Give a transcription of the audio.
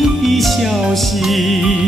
的消息。